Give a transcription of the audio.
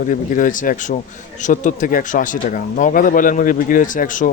মুরগি বিক্রি হয়েছে 170 থেকে 180 টাকা। নওগাঁতে ব্রয়লার মুরগি বিক্রি হয়েছে 100।